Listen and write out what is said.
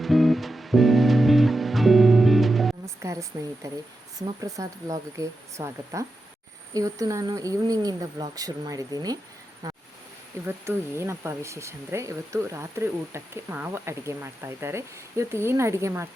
ನಮಸ್ಕಾರ ಸ್ನೇಹಿತರೆ, ಸುಮಪ್ರಸಾದ್ ವ್ಲಾಗ್ಗೆ ಸ್ವಾಗತ. ಇವತ್ತು ನಾನು ಈವ್ನಿಂಗಿಂದ ವ್ಲಾಗ್ ಶುರು ಮಾಡಿದ್ದೀನಿ. ಇವತ್ತು ಏನಪ್ಪ ವಿಶೇಷ ಅಂದರೆ, ಇವತ್ತು ರಾತ್ರಿ ಊಟಕ್ಕೆ ಮಾವ ಅಡುಗೆ ಮಾಡ್ತಾ ಇದ್ದಾರೆ. ಇವತ್ತು ಏನು ಅಡುಗೆ ಮಾಡ್ತಾ